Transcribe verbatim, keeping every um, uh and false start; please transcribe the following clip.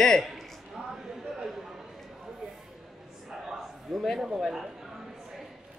Zoom है ना mobile में?